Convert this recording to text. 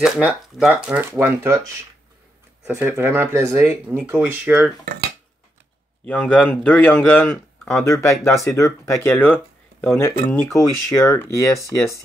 Immédiatement dans un One Touch. Ça fait vraiment plaisir. Nico Hischier, Young Gun, deux Young Gun dans ces deux paquets-là. On a une Nico Hischier. Yes.